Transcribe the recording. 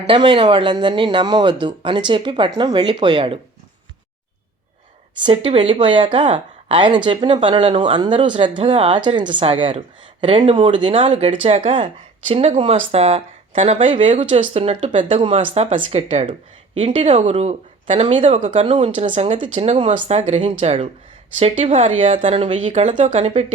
అడ్డమైన వాళ్ళందరినీ నమ్మవద్దు అని చెప్పి పట్నం వెళ్ళిపోయాడు. శెట్టి వెళ్ళిపోయాక ఆయన చెప్పిన పనులను అందరూ శ్రద్ధగా ఆచరించసాగారు. 2-3 దినాలు గడిచాక చిన్న గుమాస్తా తనపై వేగు చేస్తున్నట్టు పెద్ద గుమాస్తా పసికెట్టాడు. ఇంటి నొగురు తన మీద ఒక కన్ను ఉంచిన సంగతి చిన్న గుమాస్తా గ్రహించాడు. శెట్టి భార్య తనను 1000 కళ్ళతో కనిపెట్టి.